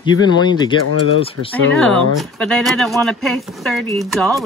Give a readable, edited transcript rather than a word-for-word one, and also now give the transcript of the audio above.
You've been wanting to get one of those for so long. But I didn't want to pay $30.